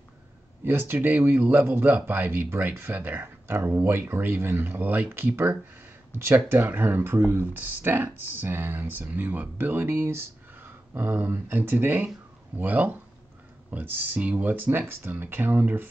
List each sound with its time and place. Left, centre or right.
0.7 s speech: right